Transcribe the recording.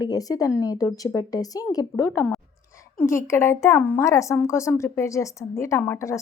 కడిగేసి దాన్ని తుడిచిపెట్టేసి ఇంక ఇప్పుడు ఇంక ఇక్కడైతే అమ్మ రసం కోసం ప్రిపేర్ చేస్తుంది, టమాటా రసం.